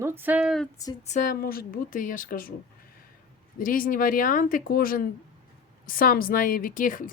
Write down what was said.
Ну, це можуть бути, я ж кажу, різні варіанти. Кожен сам знає, в яких.